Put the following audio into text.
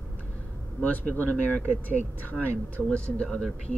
Most people in America take time to listen to other people.